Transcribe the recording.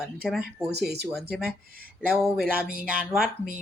ใช่ไหมโปเสฉวนใช่ไหมแล้วเวลามีงานวัดมี